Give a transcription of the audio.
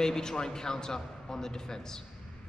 Maybe try and counter on the defense.